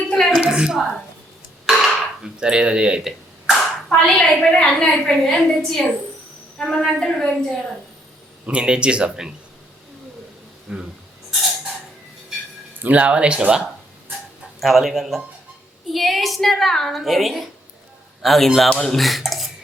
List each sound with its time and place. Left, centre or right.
0.2 s a sound: centre
2.4 s speech: centre
3.0 s a sound: centre
3.8 s a woman's voice: centre
8.4 s speech: centre
10.7 s speech: centre
12.8 s speech: right
14.6 s a woman's voice: centre
18.7 s a woman's voice: centre
18.9 s speech: centre